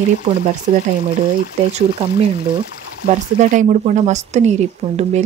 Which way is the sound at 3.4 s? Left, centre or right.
Right.